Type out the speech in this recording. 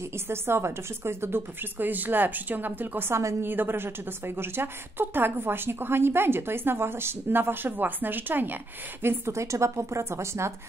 I stresować, że wszystko jest do dupy, wszystko jest źle, przyciągam tylko same niedobre rzeczy do swojego życia, to tak właśnie, kochani, będzie. To jest na wasze własne życzenie. Więc tutaj trzeba popracować nad